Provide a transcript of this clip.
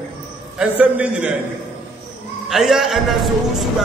Nsɛm ne nyinaa ni. Ɛyɛ Ernest Owusu.